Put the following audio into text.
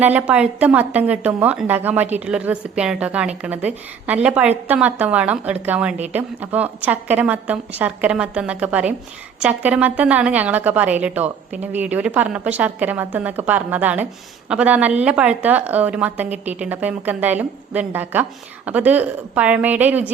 നല്ല പഴുത്ത മത്തം കിട്ടുമ്പോൾ ഉണ്ടാക്കാൻ പറ്റിയിട്ടുള്ളൊരു റെസിപ്പിയാണ് കേട്ടോ കാണിക്കുന്നത്. നല്ല പഴുത്ത മത്തം വേണം എടുക്കാൻ വേണ്ടിയിട്ട്. അപ്പോൾ ചക്കര മത്തം, ശർക്കര മത്തം എന്നൊക്കെ പറയും. ചക്കര മത്തം എന്നാണ് ഞങ്ങളൊക്കെ പറയല് കേട്ടോ. പിന്നെ വീഡിയോയിൽ പറഞ്ഞപ്പോൾ ശർക്കര മത്തം എന്നൊക്കെ പറഞ്ഞതാണ്. അപ്പോൾ അതാ നല്ല പഴുത്ത ഒരു മത്തം കിട്ടിയിട്ടുണ്ട്. അപ്പോൾ നമുക്ക് എന്തായാലും ഇത് ഉണ്ടാക്കാം. അപ്പോൾ ഇത് പഴമയുടെ രുചി.